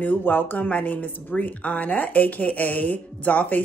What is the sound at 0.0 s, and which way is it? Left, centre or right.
Speech, left.